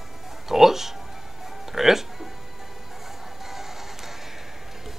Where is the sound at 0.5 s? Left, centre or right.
Centre.